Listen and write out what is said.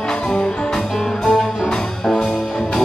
(no speech)